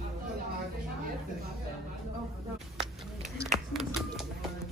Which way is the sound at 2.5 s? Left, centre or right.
Centre.